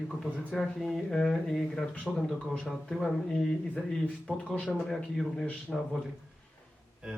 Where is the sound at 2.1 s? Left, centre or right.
Centre.